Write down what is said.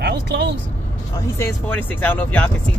I was close. Oh, he says 46. I don't know if y'all can see.